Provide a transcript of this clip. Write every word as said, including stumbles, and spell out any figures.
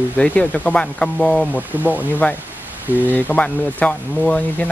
Giới thiệu cho các bạn combo một cái bộ như vậy thì các bạn lựa chọn mua như thế nào.